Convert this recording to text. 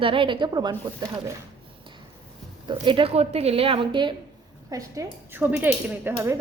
দ্বারা এটাকে প্রমাণ করতে হবে। তো এটা করতে গেলে আমাকে ফার্স্টে ছবিটা এঁকে নিতে হবে।